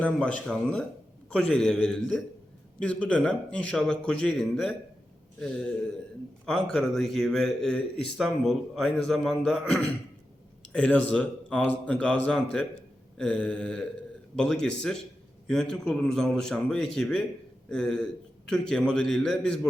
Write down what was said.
Dönem başkanlığı Kocaeli'ye verildi. Biz bu dönem inşallah Kocaeli'nde Ankara'daki ve İstanbul, aynı zamanda Elazığ, Gaziantep, Balıkesir yönetim kurulumuzdan oluşan bu ekibi Türkiye modeliyle biz burada.